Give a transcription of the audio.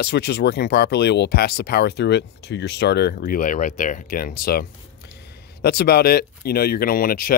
Switch is working properly, it will pass the power through it to your starter relay right there again. So that's about it. You know, you're going to want to check.